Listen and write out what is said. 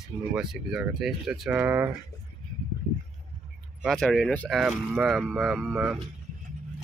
म बसेको जग्गा चाहिँ यस्तो छ। माछाहरू हेर्नुहोस्, आमा आमा आमा।